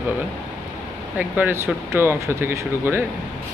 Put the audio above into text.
পাবেন। একবারে ছোট্ট অংশ থেকে শুরু করে।